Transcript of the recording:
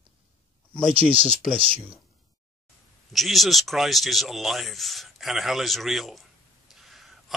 May Jesus bless you. Jesus Christ is alive and hell is real.